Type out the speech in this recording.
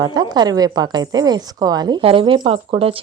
తర్వాత కరివేపాకు అయితే వేసుకోవాలి. కరివేపాకు కూడా.